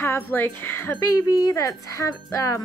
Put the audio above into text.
Have like a baby that's